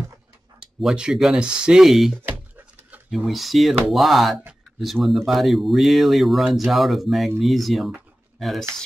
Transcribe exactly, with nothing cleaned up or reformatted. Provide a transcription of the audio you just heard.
What you're gonna see, and we see it a lot, is when the body really runs out of magnesium at a